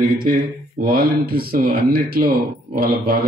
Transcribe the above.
జరిగితే వాలంటీర్స్ అన్నిట్లో వాళ్ళ బాధ.